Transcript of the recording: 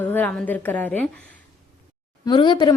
Murugar அமர்ந்திருக்கிறாரு. Murugaperuman.